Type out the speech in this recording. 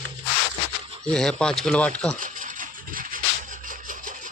ये है 5 किलोवाट का।